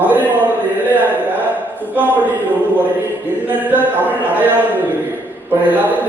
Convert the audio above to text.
மதுரை மாவட்டத்தில் எல்லையா இருக்கிற சுக்காம்பட்டிங்கிற ஊர் வரைக்கும் எண்ணற்ற தமிழ் அடையாளங்கள் இருக்கு. இப்ப எல்லாத்துக்கும்.